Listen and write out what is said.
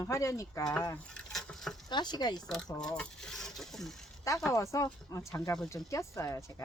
하려니까 가시가 있어서 조금 따가워서 장갑을 좀 꼈어요, 제가.